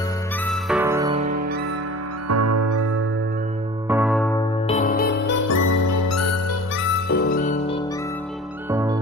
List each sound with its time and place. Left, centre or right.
0.5 s music: centre
2.2 s music: right
3.9 s music: centre
4.4 s music: centre
5.5 s music: left
7.1 s music: left
8.6 s music: centre